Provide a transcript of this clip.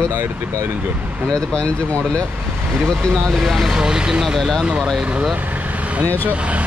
2015 വണ്ടി. 2015 മോഡല്, 24 രൂപയാണ് ചോദിക്കുന്ന വില എന്ന് പറയുന്നത്. അതിനുശേഷം.